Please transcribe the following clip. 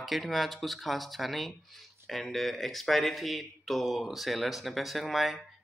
Market में आज कुछ खास था नहीं एंड एक्सपायरी थी तो सेलर्स ने पैसे कमाए।